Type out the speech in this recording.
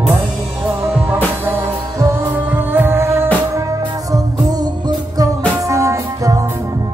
Wanita manakah sanggup berkongsikan?